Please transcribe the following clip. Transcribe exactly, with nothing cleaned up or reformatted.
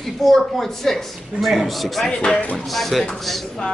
Four point six. two sixty-four point six.